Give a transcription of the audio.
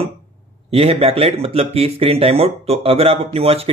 ये है बैकलाइट, मतलब कि स्क्रीन टाइमआउट। तो अगर आप अपनी वॉच के